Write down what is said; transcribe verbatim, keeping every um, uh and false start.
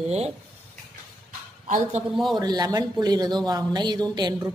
அதுக்கப்புறமா ஒரு லெமன் புளிகிறதும் வாங்கினேன். இதுவும் டென்.